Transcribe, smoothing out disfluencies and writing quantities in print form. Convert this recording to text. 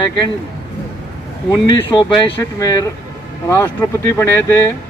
Second 1962 में राष्ट्रपति बने थे।